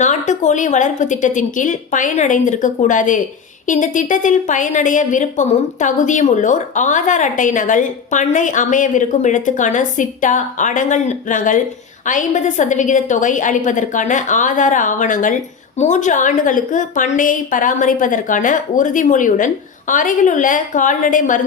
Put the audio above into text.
நாட்டுக்கோழி வளர்ப்பு திட்டத்தின் கீழ் பயனடைந்திருக்க கூடாது. இந்த திட்டத்தில் பயனடைய விருப்பமும் தகுதியும் உள்ளோர் ஆதார் அட்டை நகல், பண்ணை அமையவிருக்கும் இடத்துக்கான சிட்டா அடங்கல் நகல், 50% தொகை அளிப்பதற்கான ஆதார ஆவணங்கள், 3 ஆண்டுகளுக்கு பண்ணையை பராமரிப்பதற்கான உறுதிமொழியுடன் அருகிலுள்ள கால்நடை மருந்து.